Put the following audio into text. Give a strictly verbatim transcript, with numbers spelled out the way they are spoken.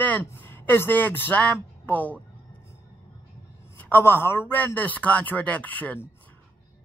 In is the example of a horrendous contradiction.